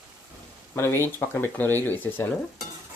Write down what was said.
మనం వేయించి పక్కన పెట్టిన రొయ్యలు వేసేసాను.